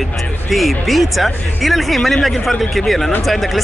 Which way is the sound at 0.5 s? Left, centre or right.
Centre.